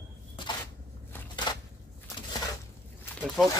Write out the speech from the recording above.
Pessoal,